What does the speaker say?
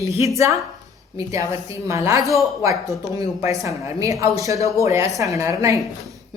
लिहित जा. मी त्यावरती मला जो वाटतो तो मी उपाय सांगणार. मी औषधं गोळ्या सांगणार नाही.